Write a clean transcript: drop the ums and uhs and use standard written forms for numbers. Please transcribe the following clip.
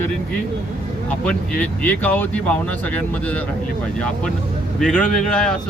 करीन की आपण एक आहोत ही भावना सगळ्यांमध्ये राहिली पाहिजे. आपण वेगळं वेगळं आहे असं.